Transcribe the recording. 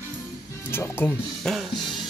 조금.